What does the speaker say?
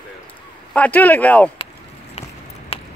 Maar tuurlijk wel.